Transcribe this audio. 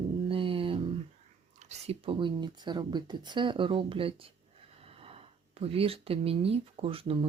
Не всі повинні це робити. Це роблять, повірте мені, в кожному.